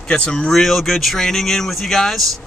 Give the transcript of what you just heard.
Get some real good training in with you guys.